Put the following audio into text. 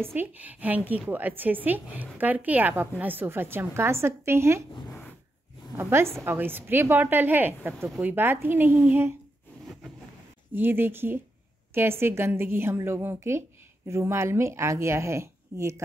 ऐसे हैंकी को अच्छे से करके आप अपना सोफ़ा चमका सकते हैं। और बस, अगर स्प्रे बॉटल है तब तो कोई बात ही नहीं है। ये देखिए कैसे गंदगी हम लोगों के रुमाल में आ गया है। ये।